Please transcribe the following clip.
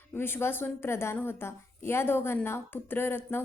विश्वासून प्रधान होता. या दोघांना पुत्ररत्न.